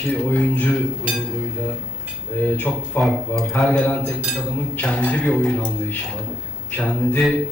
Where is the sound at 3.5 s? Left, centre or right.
Centre.